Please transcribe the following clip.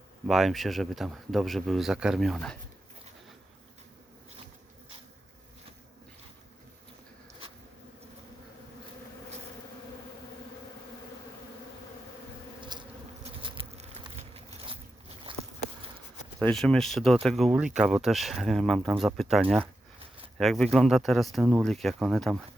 Bałem się, żeby tam dobrze były zakarmione. Zajrzymy jeszcze do tego ulika, bo też mam tam zapytania. Jak wygląda teraz ten ulik, jak one tam